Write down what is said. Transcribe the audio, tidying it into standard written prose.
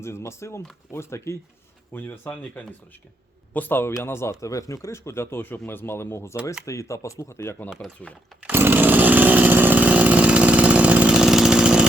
З мастилом ось такій універсальній каністрочки. Поставив я назад верхню кришку для того, щоб ми мали змогу завести її та послухати, як вона працює.